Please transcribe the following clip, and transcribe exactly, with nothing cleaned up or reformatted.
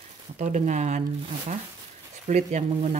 Atau dengan apa? Split yang menggunakan.